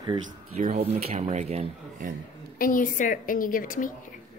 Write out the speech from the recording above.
You're holding the camera again, and you give it to me.